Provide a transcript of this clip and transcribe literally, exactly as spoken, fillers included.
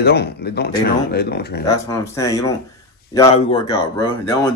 They don't. They don't. train. They don't? They don't train. That's what I'm saying. You don't. Y'all, we work out, bro. They don't.